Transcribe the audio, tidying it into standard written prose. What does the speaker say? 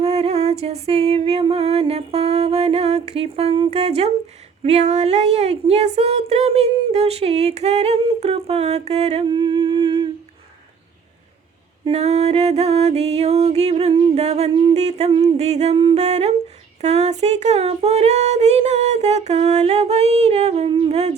రాజసేవ్యమాన పావనాఘ్రిపంకజం వ్యాలయజ్ఞసూత్రమిందుశేఖరం కృపాకరం. నారదాదియోగివృందవందితం Digambaram కాశికాపురాధినాథ కాలభైరవం Bhaje.